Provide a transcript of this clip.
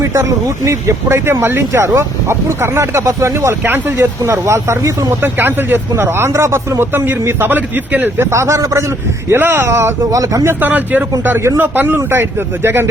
కిలోమీటర్ల రూట్ ని ఎప్పుడైతే మళ్లించారో అప్పుడు కర్ణాటక బస్సులన్నీ వాళ్ళు క్యాన్సిల్ చేసుకున్నారు. వాళ్ళ సర్వీసులు మొత్తం క్యాన్సిల్ చేసుకున్నారు. ఆంధ్ర బస్సులు మొత్తం మీరు మీ సభలకు తీసుకెళ్తే సాధారణ ప్రజలు ఎలా వాళ్ళ గమ్యస్థానాలు చేరుకుంటారు? ఎన్నో పనులు ఉంటాయి జగన్.